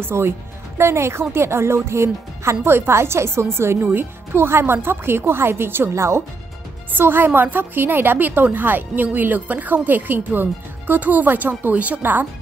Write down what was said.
Rồi, nơi này không tiện ở lâu thêm, hắn vội vã chạy xuống dưới núi, thu hai món pháp khí của hai vị trưởng lão. Dù hai món pháp khí này đã bị tổn hại nhưng uy lực vẫn không thể khinh thường, cứ thu vào trong túi trước đã.